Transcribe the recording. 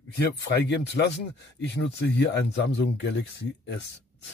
hier freigeben zu lassen. Ich nutze hier ein Samsung Galaxy S10.